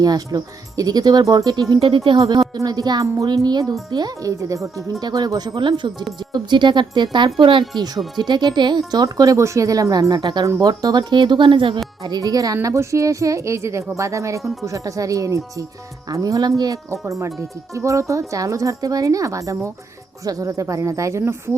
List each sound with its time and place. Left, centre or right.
0.0 s a child's voice: right
1.7 s speech: right
2.6 s a child's voice: right
4.3 s speech: right
5.0 s speech: right
5.5 s speech: right
7.3 s speech: right
7.8 s a child's voice: right
8.9 s speech: right
11.1 s speech: right
12.0 s speech: right